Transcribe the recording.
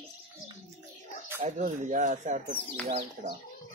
ایدھروں لیا، سائیڈ تے لیا چڑھا۔